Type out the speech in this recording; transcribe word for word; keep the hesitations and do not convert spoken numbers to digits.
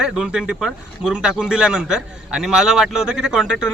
दोन तीन टिप्पर मुरुम टाकून दिल्यानंतर आणि मला वाटलं होतं की ते कॉन्ट्रॅक्टर.